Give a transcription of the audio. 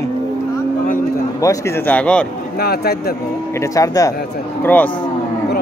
বয়স কি চাচা আগর? না, চার দাঁত। এটা চার দাঁত? হ্যাঁ, চার দাঁত। ক্রস।